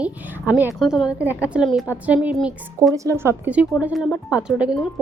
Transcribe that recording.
আমি এখনও তোমাদেরকে দেখাচ্ছিলাম, এই পাত্রে আমি মিক্স করেছিলাম, সব কিছুই করেছিলাম, বাট পাত্রটা কিন্তু আমার।